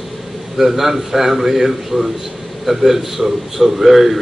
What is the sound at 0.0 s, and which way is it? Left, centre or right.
A man's voice, centre.